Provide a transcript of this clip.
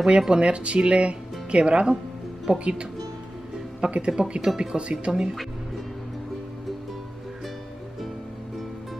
Voy a poner chile quebrado, poquito, para que esté poquito picosito, miren.